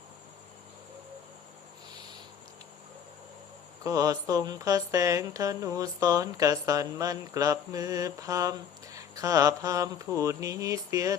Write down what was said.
ก็ทรงพระแสงธนูศรกระสันมันกลับมือพราหมณ์ ฆ่าพราหมณ์ผู้นี้เสีย